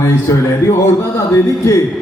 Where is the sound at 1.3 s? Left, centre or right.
Left.